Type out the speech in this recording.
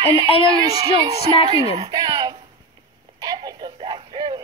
And I know you're still smacking him.